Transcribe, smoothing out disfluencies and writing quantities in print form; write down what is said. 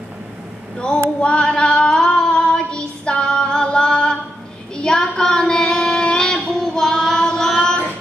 Нова радість стала, яка не бувала.